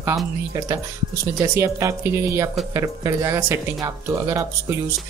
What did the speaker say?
काम नहीं करता। उसमें जैसे ही आप टैप कीजिएगा ये आपका करप्ट कर जाएगा सेटिंग ऐप। तो अगर आप उसको यूज़